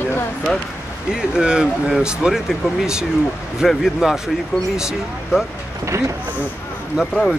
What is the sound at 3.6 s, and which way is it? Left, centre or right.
Speech, centre.